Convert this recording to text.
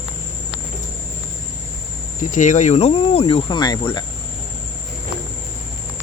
ที่เทก็อยู่นู่นอยู่ข้างในพุ่นแหละ